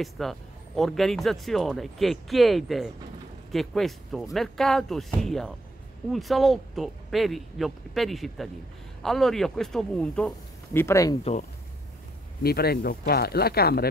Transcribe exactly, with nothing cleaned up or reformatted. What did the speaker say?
Questa organizzazione che chiede che questo mercato sia un salotto per gli, per i cittadini. Allora io a questo punto mi prendo, mi prendo qua la camera.